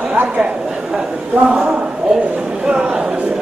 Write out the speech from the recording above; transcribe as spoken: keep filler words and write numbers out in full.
कहाँ है?